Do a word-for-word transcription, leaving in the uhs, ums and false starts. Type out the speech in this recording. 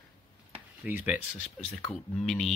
These bits, I suppose they're called mini.